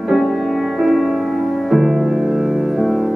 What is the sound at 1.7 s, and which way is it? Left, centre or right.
Music, centre.